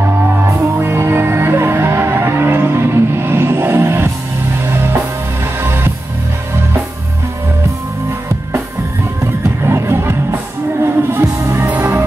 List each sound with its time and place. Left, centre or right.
0.3 s music: right
5.6 s music: right
9.2 s music: right